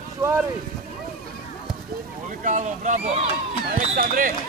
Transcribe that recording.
Σου Άρη. Πολύ καλό, μπράβο. Αλέξανδρε.